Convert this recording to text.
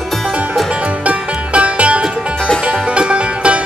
(no speech)